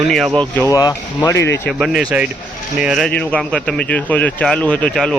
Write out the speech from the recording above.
આવક જોવા મળી રહી છે બંને સાઈડ ને હરાજીનું કામકાજ તમે જોઈ શકો છો, ચાલુ હોય તો ચાલુ.